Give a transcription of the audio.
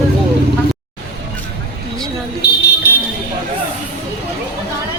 চলো।